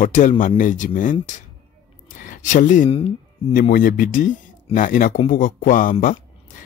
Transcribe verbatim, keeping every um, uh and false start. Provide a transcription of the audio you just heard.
Hotel Management. Charlene ni mwenye bidii na inakumbuka kwamba.